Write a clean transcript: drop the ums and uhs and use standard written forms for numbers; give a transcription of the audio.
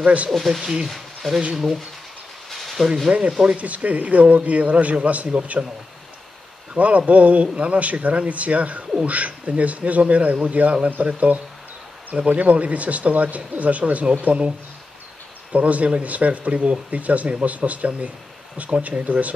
Zväz obetí režimu, ktorý v mene politickej ideológie vraždil vlastných občanov. Chvála Bohu, na našich hraniciach už dnes nezomierajú ľudia len preto, lebo nemohli vycestovať za železnú oponu po rozdelení sfér vplyvu víťaznými mocnosťami po skončení druhej svetovej.